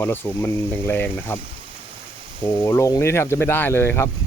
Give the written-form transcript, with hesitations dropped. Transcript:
มรสุมมันแรงๆนะครับ โหลงนี่แทบจะไม่ได้เลยครับ